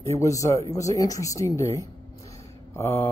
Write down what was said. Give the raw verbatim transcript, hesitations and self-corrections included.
It was, uh, it was an interesting day. Uh,